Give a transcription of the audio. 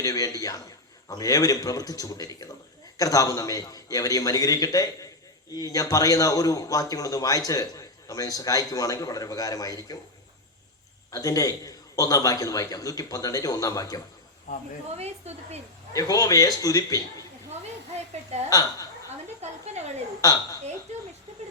വേണ്ടിയാണ് നാം ഏവരും പ്രവർത്തിച്ചു കൊണ്ടിരിക്കുന്നത്. കർത്താവ് നമ്മെ ഏവരെയും അനുഗ്രഹിക്കട്ടെ. ഈ ഞാൻ പറയുന്ന ഒരു വാക്യങ്ങളൊന്ന് വായിച്ച് നമ്മെ സഹായിക്കുവാണെങ്കിൽ വളരെ ഉപകാരമായിരിക്കും. അതിന്റെ ഒന്നാം വാക്യം ഒന്ന് വായിക്കാം. 112-ന്റെ ഒന്നാം വാക്യം. യഹോവയെ സ്തുതിപ്പിൻ. യഹോവയെ സ്തുതിപ്പിൻ. യഹോവയെ ഭയപ്പെട്ട് അവന്റെ കൽപ്പനകളിൽ ഏറ്റവും.